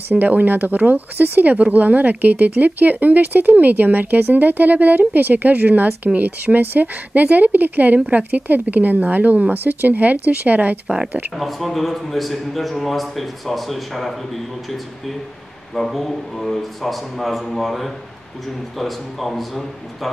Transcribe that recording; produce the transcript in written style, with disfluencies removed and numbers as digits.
Oynadığı rol xüsusilə vurğulanaraq qeyd edilib ki, universitetin media mərkəzində tələbələrin peşəkar jurnalist kimi yetişməsi, nəzəri biliklərin praktik tətbiqinə nail olunması üçün hər cür şərait vardır. Naxçıvan Dövlət Universitetində jurnalistika ixtisası şərəfli bir yol keçibdir və bu ixtisasın məzunları bu gün Muxtar Respublikamızın müxtəlif